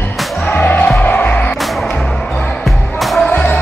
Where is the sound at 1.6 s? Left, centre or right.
Centre.